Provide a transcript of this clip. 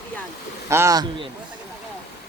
Ah.